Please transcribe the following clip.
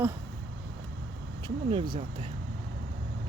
Чому не взяти?